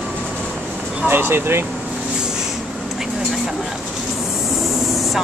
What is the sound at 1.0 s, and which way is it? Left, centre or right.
Speech, right.